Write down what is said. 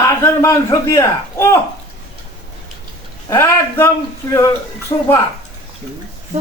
হাঁসের মাংস দিয়া ও একদম সুপার।